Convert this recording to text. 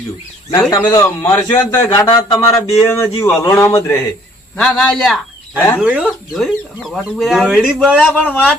ના, તમે તો મરશો ને તો ગાડા તમારા બે નો જીવ હલોણામાં જ રહે. ના ના લ્યા. હે? જોયું જોયું, વાત ઉભી રહ્યા. દોયડી બળ્યા પણ વાત.